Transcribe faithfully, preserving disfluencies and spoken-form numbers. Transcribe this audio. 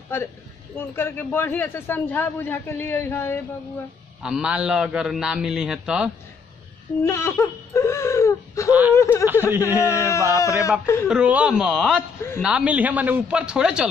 अरे उनकर के बढ़िया से समझा बुझा के लिए है बबुआ। आ मान लो अगर ना मिली है तो? ना। अरे बाप रे बाप, रोआ मत, ना मिली है माने ऊपर थोड़े चल।